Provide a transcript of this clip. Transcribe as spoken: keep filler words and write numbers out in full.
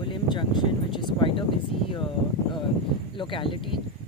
Junction, which is quite a busy uh, uh, locality.